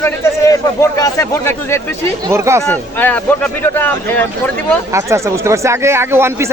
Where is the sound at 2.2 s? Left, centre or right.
Centre.